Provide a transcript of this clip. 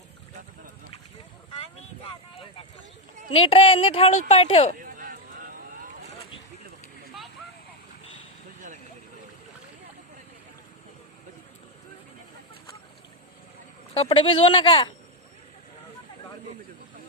नीट रे, नीट, हळूच पाय ठेव. कपडे भिजवू नका.